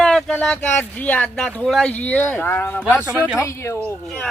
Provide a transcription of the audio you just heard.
કલાકાર જી આજના થોડા છીએ. વર્ષો થઈ ગયો, ઓહો.